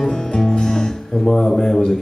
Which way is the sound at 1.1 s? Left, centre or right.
Centre.